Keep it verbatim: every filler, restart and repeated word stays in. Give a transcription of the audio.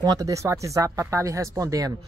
Conta desse WhatsApp para estar lhe respondendo.